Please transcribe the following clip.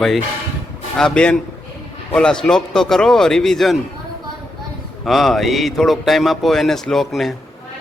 ભાઈ, આ બેન ઓલા શ્લોક તો કરો રિવિઝન. હા, એ થોડોક ટાઈમ આપો એને શ્લોકને.